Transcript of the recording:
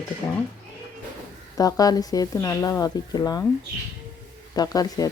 சேர்த்துக்கலாம். தக்காளி சேர்த்து நல்லா வதக்கலாம். தக்காளி.